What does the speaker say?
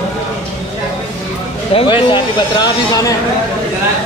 Thank you. Happy Batra भी खाना है।